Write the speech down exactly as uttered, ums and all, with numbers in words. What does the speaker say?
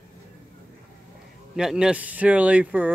Not necessarily for